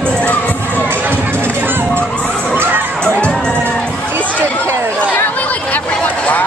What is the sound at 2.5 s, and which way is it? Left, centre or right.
Crowd, right.